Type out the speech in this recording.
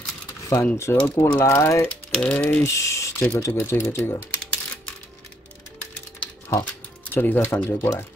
反折过来，哎，这个，好，这里再反折过来。